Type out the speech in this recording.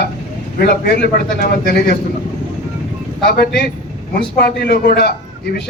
వీళ్ళ పేర్లు పెడుతున్నామని తెలియజేస్తున్నాం. కాబట్టి మున్సిపాలిటీలో కూడా ఈ విషయం.